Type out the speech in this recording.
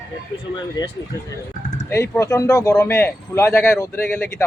একটু সময় আমি রেস্ট নিতে চাই। এই প্রচণ্ড গরমে খোলা জায়গায় রোদ্রে গেলে কিতা?